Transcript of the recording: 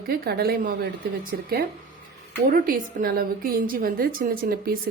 கடலை மாவு எடுத்து வச்சிருக்கேன். 1 டீஸ்பூன் அளவுக்கு இஞ்சி வந்து சின்ன சின்ன பீஸ்.